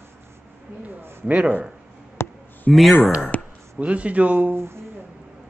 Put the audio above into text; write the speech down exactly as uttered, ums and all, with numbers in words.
Mirror. Mirror. 무슨 시죠?